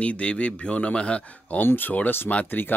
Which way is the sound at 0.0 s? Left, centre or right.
Left.